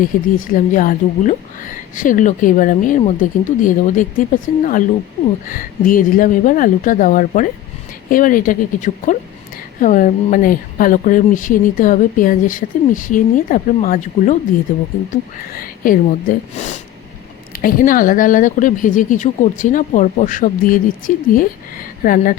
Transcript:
রেখে দিয়েছিলাম যে আলুগুলো, সেগুলোকে এবার আমি এর মধ্যে কিন্তু দিয়ে দেবো। দেখতেই পাচ্ছেন আলু দিয়ে দিলাম। এবার আলুটা দেওয়ার পরে এবার এটাকে কিছুক্ষণ মানে ভালো করে মিশিয়ে নিতে হবে পেঁয়াজের সাথে মিশিয়ে নিয়ে তারপরে মাছগুলোও দিয়ে দেবো কিন্তু এর মধ্যে। এখানে আলাদা আলাদা করে ভেজে কিছু করছি না, পরপর সব দিয়ে দিচ্ছি, দিয়ে রান্নাটা।